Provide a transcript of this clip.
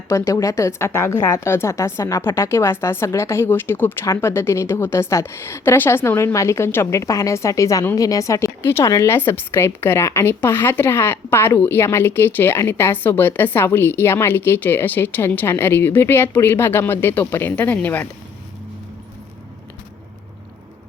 पण तेवढ्यातच आता घरात जात असताना फटाके वाजतात, सगळ्या काही गोष्टी खूप छान पद्धतीने ते होत असतात. तर अशाच नवनवीन मालिकांचे अपडेट पाहण्यासाठी, जाणून घेण्यासाठी की चॅनलला सबस्क्राईब करा आणि पाहत राहा पारू या मालिकेचे आणि त्यासोबत सावली या मालिकेचे असे छान छान रिव्ह्यू. भेटूयात पुढील भागामध्ये, तोपर्यंत धन्यवाद.